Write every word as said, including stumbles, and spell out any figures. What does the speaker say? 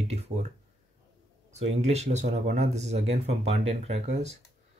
Eighty four. So இங்கிலீஷில் சொல்ல போனால், this is again from Pandian Crackers.